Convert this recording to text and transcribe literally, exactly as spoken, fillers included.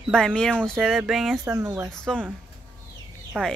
Vaya, miren, ustedes ven esta nubazón. Vaya.